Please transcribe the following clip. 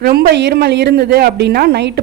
ரொம்ப இருமல் இருந்தது அப்படின்னா நைட்டு